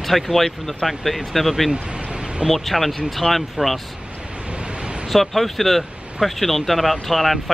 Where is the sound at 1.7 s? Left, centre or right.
Right.